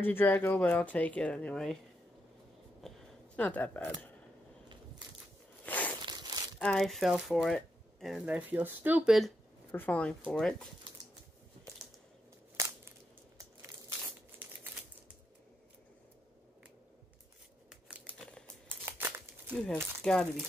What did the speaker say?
Regidrago, but I'll take it anyway. It's not that bad. I fell for it, and I feel stupid for falling for it. You have got to be